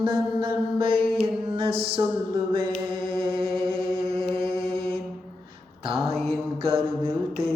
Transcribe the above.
உந்தன் அன்பை என்ன சொல்லுவேன்? தாயின் கருவில்.